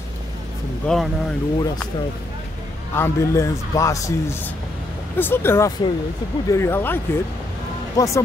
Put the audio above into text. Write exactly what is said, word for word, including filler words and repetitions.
From Ghana and all that stuff. Ambulance, buses. It's not a rough area. It's a good area. I like it. But some.